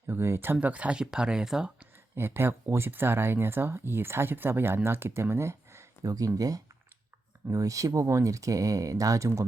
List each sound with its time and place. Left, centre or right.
0.1 s speech: right
0.5 s speech: centre
2.1 s speech: right
6.0 s speech: right